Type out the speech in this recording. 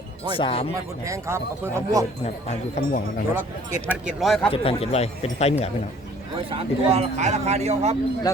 3 บ้านพนแพงครับอำเภอคำม่วง นะครับอยู่คำม่วงนะ ตัวละ7,700ครับ 7,700เป็นไฟเหนือพี่น้อง ร้อยสามตัวขายราคาเดียวครับ